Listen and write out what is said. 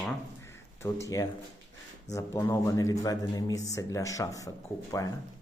Тут є заплановане відведене місце для шафи купе.